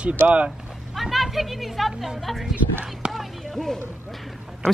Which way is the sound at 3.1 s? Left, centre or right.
Centre.